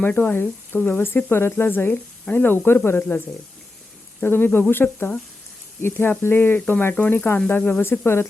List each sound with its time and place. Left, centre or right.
0.0 s speech: left
4.2 s speech: left